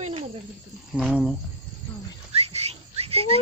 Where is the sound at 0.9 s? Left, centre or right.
Centre.